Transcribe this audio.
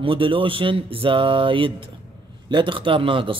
Modulation زايد، لا تختار ناقص.